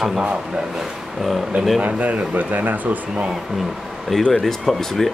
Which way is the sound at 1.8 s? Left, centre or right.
Right.